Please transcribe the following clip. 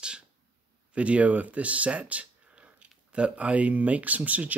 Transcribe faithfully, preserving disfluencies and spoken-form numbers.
Video of this set that I make some suggestions.